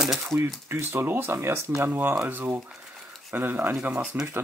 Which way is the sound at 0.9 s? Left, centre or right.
Right.